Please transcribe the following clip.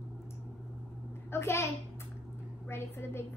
Okay, ready for the big